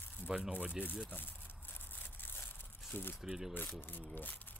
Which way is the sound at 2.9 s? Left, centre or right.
Left.